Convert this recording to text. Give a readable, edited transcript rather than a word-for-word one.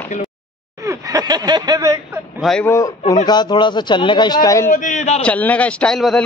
भाई वो उनका थोड़ा सा चलने का स्टाइल बदल।